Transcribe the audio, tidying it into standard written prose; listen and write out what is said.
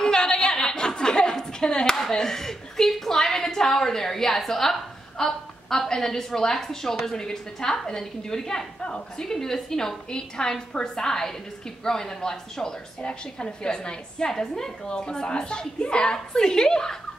But I get it. It's good. It's gonna happen. Keep climbing the tower there. Yeah, so up, up, up, and then just relax the shoulders when you get to the top, and then you can do it again. Oh, okay. So you can do this, 8 times per side and just keep growing, then relax the shoulders. It actually kind of feels nice. Yeah, doesn't it? Like a little Kinda like a massage. Exactly. Yeah.